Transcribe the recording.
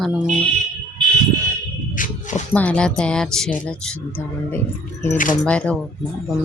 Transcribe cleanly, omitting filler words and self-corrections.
మనము ఉప్మా ఎలా తయారు చేయాలో చూద్దామండి. ఇది బొంబాయి రవ్వ ఉప్మా.